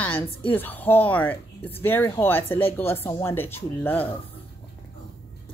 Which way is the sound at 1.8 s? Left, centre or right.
Centre.